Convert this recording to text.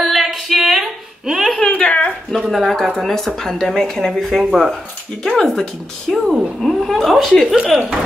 Collection. Girl. Not gonna lie, guys, I know it's a pandemic and everything, but your girl is looking cute. Oh shit.